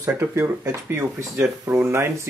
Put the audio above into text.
Set up your HP OfficeJet Pro 9C